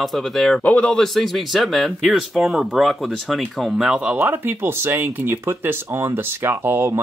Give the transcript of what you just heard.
Over there. But with all those things being said, man, here's Farmer Brock with his honeycomb mouth. A lot of people saying, can you put this on the Scott Hall?